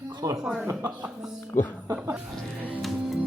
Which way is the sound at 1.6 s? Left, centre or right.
Left.